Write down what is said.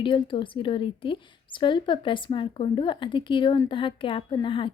ವಿಡಿಯೋಲಿ ತೋರಿಸಿರೋ ರೀತಿ ಸ್ವಲ್ಪ ಪ್ರೆಸ್ ಮಾಡಿಕೊಂಡು ಅದಕ್ಕಿರುವಂತಹ ಕ್ಯಾಪನ್ನು ಹಾಕಿ.